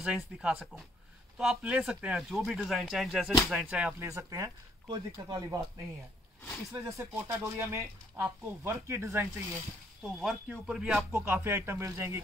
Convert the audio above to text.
Design दिखा सकूं। तो आप ले सकते हैं, जो भी डिज़ाइन चाहें, जैसे डिज़ाइन चाहें आप ले सकते हैं, कोई दिक्कत वाली बात नहीं है। इसमें जैसे कोटा डोरिया में आपको वर्क की डिज़ाइन चाहिए तो वर्क के ऊपर भी आपको काफ़ी आइटम मिल जाएंगे।